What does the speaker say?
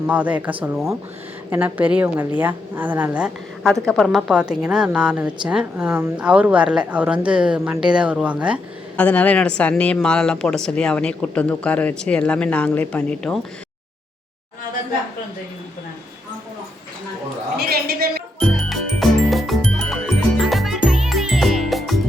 அம்மாவை தான் வைக்க சொல்லுவோம், ஏன்னா பெரியவங்க இல்லையா, அதனால். அதுக்கப்புறமா பார்த்தீங்கன்னா நான் வச்சேன். அவர் வரல, அவர் வந்து மண்டே தான் வருவாங்க. அதனால் என்னோடய சன்னையே மாலைலாம் போட சொல்லி அவனே கூப்பிட்டு வந்து உட்கார வச்சு எல்லாமே நாங்களே பண்ணிட்டோம். ரெண்டு பேருமே.